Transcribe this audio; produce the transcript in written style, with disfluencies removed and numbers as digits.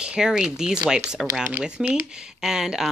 Carry these wipes around with me, and